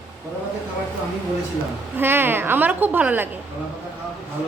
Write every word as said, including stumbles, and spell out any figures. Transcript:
কলা পাতা খাবার তো আমি বলেছিলাম। হ্যাঁ, আমারও খুব ভালো লাগে। কলা পাতা খাওয়া খুব ভালো।